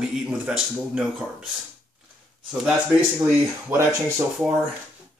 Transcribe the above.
Be eaten with vegetable, no carbs. So that's basically what I've changed so far.